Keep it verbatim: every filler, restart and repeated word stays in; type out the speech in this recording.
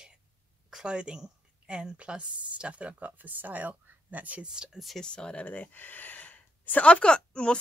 clothing and plus stuff that I've got for sale. And that's his, that's his side over there. So I've got more.